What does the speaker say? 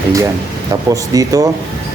Ayan. Tapos dito,